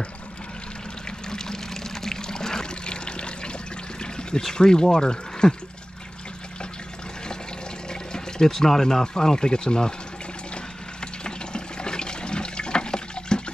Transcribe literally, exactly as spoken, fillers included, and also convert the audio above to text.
It's free water. It's not enough. I don't think it's enough.